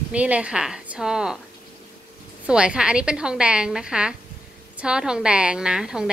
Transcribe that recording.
นี่เลยค่ะ ช่อ สวยค่ะ อันนี้เป็นทองแดงนะคะ ช่อทองแดงนะทองแดง